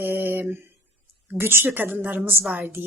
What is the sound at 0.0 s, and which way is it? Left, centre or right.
Mantra, right.